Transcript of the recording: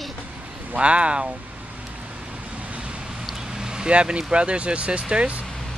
Wow. Do you have any brothers or sisters?